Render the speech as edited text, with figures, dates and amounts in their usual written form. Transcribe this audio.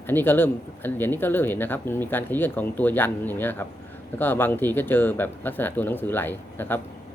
อันนี้ก็เริ่มเหรียญนี้ก็เริ่มเห็นนะครับ มันมีการขยื่นของตัวยันอย่างเงี้ยครับ แล้วก็บางทีก็เจอแบบลักษณะตัวหนังสือไหลนะครับ